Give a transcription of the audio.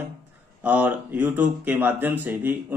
और यूट्यूब के माध्यम से भी।